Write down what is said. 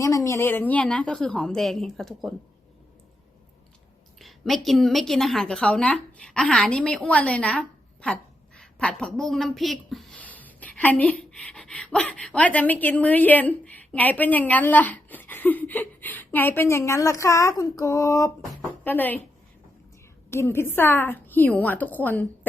นี่มันมี red onion นะ ก็คือหอมแดงเห็นค่ะทุกคน ไม่กินอาหารกับเขานะ อาหารนี่ไม่อ้วนเลยนะ ผัดผักบุ้งน้ำพริก อันนี้ ว่าจะไม่กินมื้อเย็น ไงเป็นอย่างนั้นล่ะ ไงเป็นอย่างนั้นล่ะคะคุณกบ ก็เลย กินพิซซ่าหิวอ่ะทุกคน